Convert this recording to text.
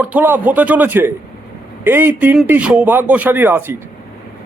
অর্থলাভ হতে চলেছে এই তিনটি সৌভাগ্যশালী রাশির।